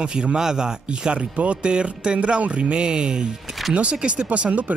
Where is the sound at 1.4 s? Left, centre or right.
Right.